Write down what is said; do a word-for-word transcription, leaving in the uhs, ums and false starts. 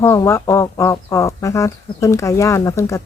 ห้องว่าออกออกออกนะคะ เพิ่นกะย่านนะเพิ่นกะ